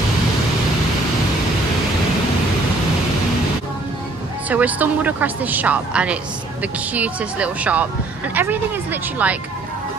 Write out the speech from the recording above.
So we stumbled across this shop and it's the cutest little shop and everything is literally like